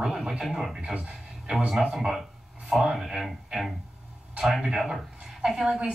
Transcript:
Really look into it because it was nothing but fun and time together. I feel like we